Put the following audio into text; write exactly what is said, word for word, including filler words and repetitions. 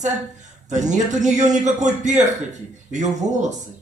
Да нет у нее никакой перхоти. Ее волосы.